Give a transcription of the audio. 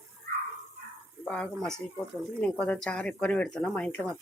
బాగా మసిలిపోతుంది. నేను కొంచెం చారు ఎక్కువనే పెడుతున్నా. మా ఇంట్లో.